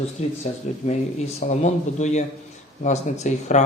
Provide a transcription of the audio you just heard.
Зустрітися з людьми. І Соломон будує, власне, цей храм.